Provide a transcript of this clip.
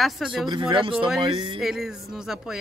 Graças a Deus, os Sobrevivemos, estamos moradores, aí. eles nos apoiaram.